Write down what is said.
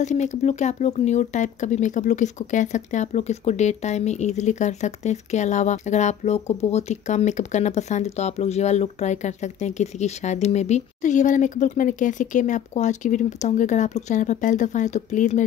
Makeup look आप लोग new type का भी मेकअप लुक इसको कह सकते हैं। आप लोग इसको डे टाइम में ईजिली कर सकते हैं। इसके अलावा अगर आप लोग को बहुत ही कम मेकअप करना पसंद है तो आप लोग ये वाला लुक ट्राई कर सकते हैं किसी की शादी में भी। तो ये वाला मेकअप लुक मैंने कैसे किया मैं आपको आज की वीडियो में बताऊंगी। अगर आप लोग चैनल पर पहली दफ़ा आए तो प्लीज़ मेरे